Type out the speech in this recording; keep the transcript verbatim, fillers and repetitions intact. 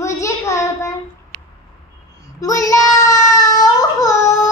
मुझे खबर बुलाओ हो।